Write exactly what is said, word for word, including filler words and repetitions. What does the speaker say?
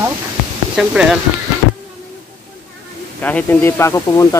Siyempre, kahit hindi pa ako pumunta.